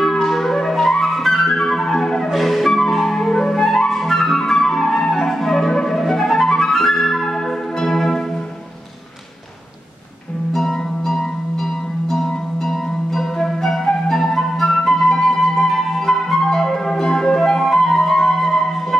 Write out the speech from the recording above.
(no speech)